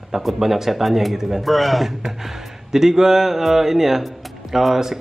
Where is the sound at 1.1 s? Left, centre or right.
Centre.